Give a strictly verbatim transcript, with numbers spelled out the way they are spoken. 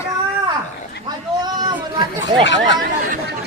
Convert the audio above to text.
ஐயோ, ஒரு வார்த்தை.